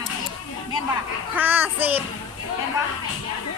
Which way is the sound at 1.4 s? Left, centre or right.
Centre.